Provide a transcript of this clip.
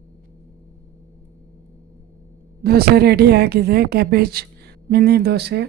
Dosa ರೆಡಿಯಾಗಿದೆ, cabbage mini dosa.